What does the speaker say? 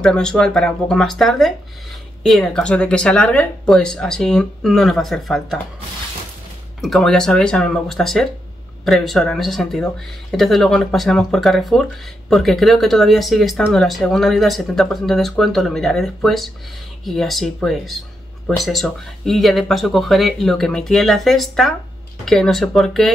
Mensual para un poco más tarde, y en el caso de que se alargue, pues así no nos va a hacer falta. Y como ya sabéis, a mí me gusta ser previsora en ese sentido. Entonces luego nos pasaremos por Carrefour, porque creo que todavía sigue estando la segunda unidad 70% de descuento, lo miraré después, y así pues eso. Y ya de paso cogeré lo que metí en la cesta, que no sé por qué.